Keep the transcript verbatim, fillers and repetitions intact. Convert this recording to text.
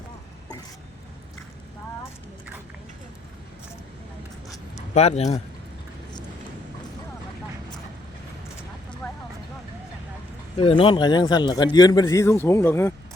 ปาดหยังอะ เออนอนกันยังสั่นล่ะกันยืนเป็นสีสูงๆดอกฮะ